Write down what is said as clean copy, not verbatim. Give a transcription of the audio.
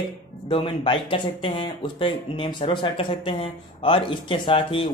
Domain by कर सकते हैं, उस पर name server set कर सकते हैं और इसके साथ ही।